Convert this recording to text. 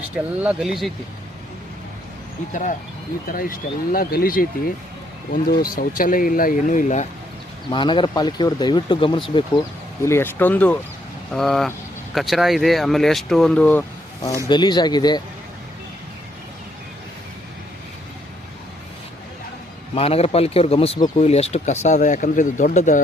ಇಷ್ಟೆಲ್ಲ ಗಲೀಜೈತಿ, ಈ ಥರ ಇಷ್ಟೆಲ್ಲ ಗಲೀಜೈತಿ. ಒಂದು ಶೌಚಾಲಯ ಇಲ್ಲ, ಏನೂ ಇಲ್ಲ. ಮಹಾನಗರ ಪಾಲಿಕೆಯವರು ದಯವಿಟ್ಟು ಗಮನಿಸಬೇಕು. ಇಲ್ಲಿ ಎಷ್ಟೊಂದು ಕಚರ ಇದೆ, ಆಮೇಲೆ ಎಷ್ಟು ಒಂದು ಗಲೀಜಾಗಿದೆ. ಮಹಾನಗರ ಪಾಲಿಕೆಯವ್ರು ಗಮನಿಸಬೇಕು ಇಲ್ಲಿ ಎಷ್ಟು ಕಸ ಅದ. ಯಾಕಂದ್ರೆ ಇದು ದೊಡ್ಡದ.